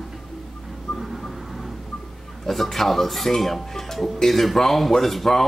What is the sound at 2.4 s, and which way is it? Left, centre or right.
Speech, centre.